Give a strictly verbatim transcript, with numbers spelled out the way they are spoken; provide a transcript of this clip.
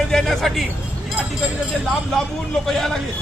देण्यासाठी या ठिकाणी जसे लांब लांबून लोक यायला लागले.